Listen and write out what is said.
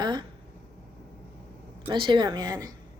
Ben seviyorum yani.